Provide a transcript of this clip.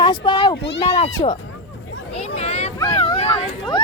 ઘાસ પર ઊભું જ ના રાખશો. એ ના.